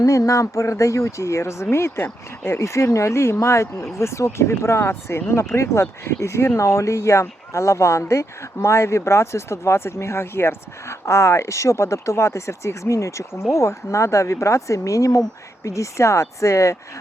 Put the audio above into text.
Вони нам передають її, розумієте? Ефірні олії мають високі вібрації. Ну, наприклад, ефірна олія лаванди має вібрацію 120 МГц. А щоб адаптуватися в цих змінюючих умовах, треба вібрації мінімум 50. Це